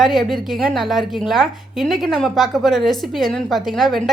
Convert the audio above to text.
எல்லாரும் எப்படி இருக்கீங்க? நல்லா இருக்கீங்களா? இன்றைக்கி நம்ம பார்க்க போகிற ரெசிபி என்னென்னு பார்த்தீங்கன்னா,